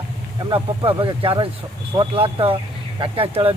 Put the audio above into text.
એમના પપ્પા ભગે ક્યારે શોટ લાગતા ઘટના સ્થળે.